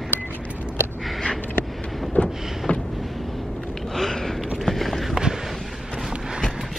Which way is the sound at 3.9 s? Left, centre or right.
Centre.